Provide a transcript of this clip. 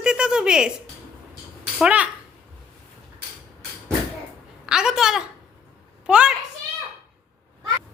तिथंच उभी आहेस. फोडा. अगं तू आला, फोड.